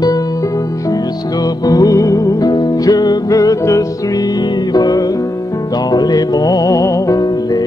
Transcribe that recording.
Jusqu'au bout, je veux te suivre dans les bons, les